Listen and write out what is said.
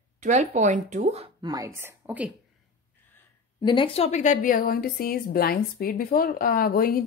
12.2 miles. Okay. The next topic that we are going to see is blind speed. Before going